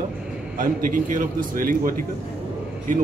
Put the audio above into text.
I am taking care of this railing vertical. In